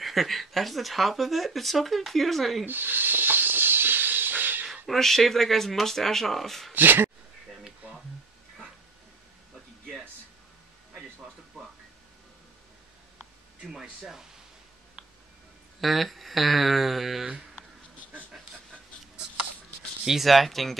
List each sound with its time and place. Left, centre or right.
0.0 s speech: centre
2.6 s hiss: right
4.8 s speech: centre
6.7 s speech: right
13.7 s speech: centre
15.8 s speech: centre
20.1 s speech: centre